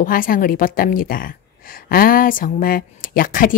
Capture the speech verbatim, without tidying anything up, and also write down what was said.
화상을 입었답니다. 아, 정말 약하디.